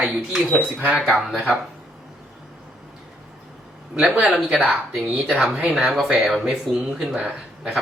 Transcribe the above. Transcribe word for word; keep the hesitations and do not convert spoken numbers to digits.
อยู่ที่ หกสิบห้า กรัมนะครับ และเมื่อเรามีกระดาษอย่างนี้จะทำให้น้ำกาแฟมันไม่ฟุ้งขึ้นมานะครับ